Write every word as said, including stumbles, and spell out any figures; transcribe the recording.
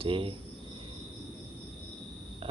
Jadi.